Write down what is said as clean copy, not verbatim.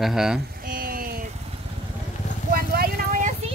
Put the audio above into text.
Cuando hay una olla así,